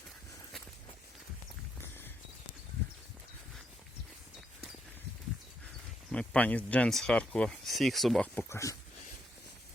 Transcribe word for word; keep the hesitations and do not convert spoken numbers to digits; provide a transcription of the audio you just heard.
Ми пані Джен з Харкова всіх собак покаже.